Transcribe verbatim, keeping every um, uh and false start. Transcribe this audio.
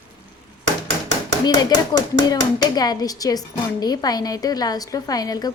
మీ దగ్గర కొత్తిమీర ఉంటే గార్నిష్ చేసుకోండి. పైన అయితే లాస్ట్లో ఫైనల్గా.